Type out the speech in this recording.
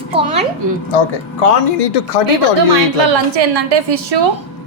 Corn. Okay. Corn you need to cut it or మా ఇంట్లో lunch ఏంటంటే fish.